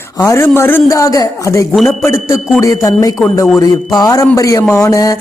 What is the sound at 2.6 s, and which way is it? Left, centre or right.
Speech, left.